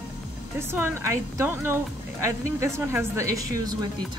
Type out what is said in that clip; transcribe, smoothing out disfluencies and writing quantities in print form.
This one, I don't know, I think this one has the issues with the